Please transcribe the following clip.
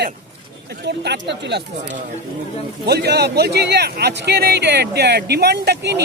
তোর তারটা চলে আসতেছে। বলছি যে আজকের এই ডিমান্ডটা কি নিয়ে?